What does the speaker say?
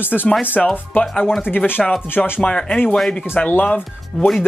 This myself, but I wanted to give a shout out to Josh Meyer anyway because I love what he